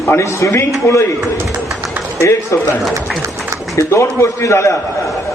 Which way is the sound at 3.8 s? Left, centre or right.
Left.